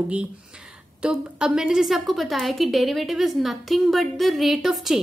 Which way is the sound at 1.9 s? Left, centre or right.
Centre.